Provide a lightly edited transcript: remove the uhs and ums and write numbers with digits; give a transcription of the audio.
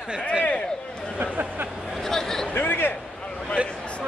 Damn. Do it again.